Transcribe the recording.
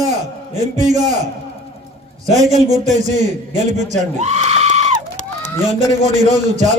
ఎంపీగా సైకిల్ గుర్తేసి గెలిపించండి. మీ అందరికీ కూడా ఈరోజు చాలా.